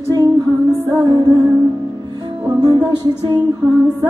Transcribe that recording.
金黄色的，我们都是金黄色。